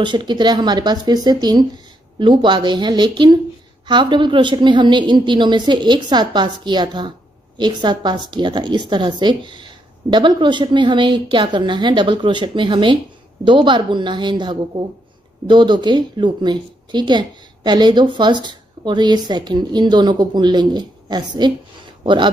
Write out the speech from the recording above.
Crochet की तरह हमारे पास फिर से 3 लूप आ गए हैं, लेकिन half double crochet में हमने इन तीनों में से एक साथ पास किया था, एक साथ पास किया था इस तरह से। डबल क्रोशेट में हमें क्या करना है, डबल क्रोशेट में हमें 2 बार बुनना है इन धागों को, दो दो के लूप में, ठीक है। पहले दो फर्स्ट और ये सेकंड, इन दोनों को बुन लेंगे ऐसे। और अब